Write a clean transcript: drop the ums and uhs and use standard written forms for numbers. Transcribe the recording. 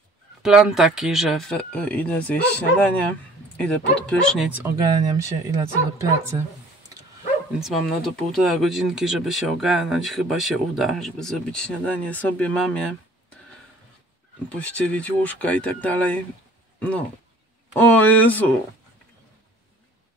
Plan taki, że idę zjeść śniadanie, idę pod prysznic, ogarniam się i lecę do pracy. Więc mam na to półtora godzinki, żeby się ogarnąć. Chyba się uda, żeby zrobić śniadanie sobie, mamie, pościelić łóżka i tak dalej. No. O Jezu.